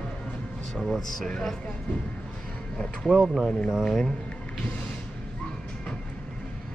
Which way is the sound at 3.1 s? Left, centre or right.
Centre.